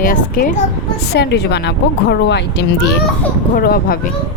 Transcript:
আজকে স্যান্ডউইচ বানাবো ঘরোয়া আইটেম দিয়ে, ঘরোয়াভাবে।